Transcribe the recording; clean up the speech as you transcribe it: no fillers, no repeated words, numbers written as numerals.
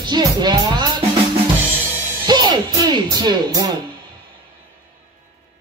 2, 1, 4, 3, 2, 1.